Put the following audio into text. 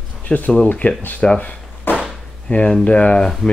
Just a little kitten stuff. And